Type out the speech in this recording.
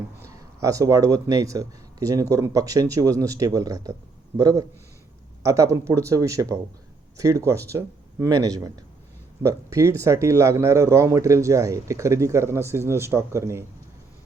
असं वाढवत न्यायचं की जेणेकरून पक्ष्यांची वजनं स्टेबल राहतात, बरोबर. आता आपण पुढचा विषय पाहू, फीड कॉस्टचं मॅनेजमेंट. बरं, फीडसाठी लागणारं रॉ मटेरियल जे आहे ते खरेदी करताना सीजनल स्टॉक करणे.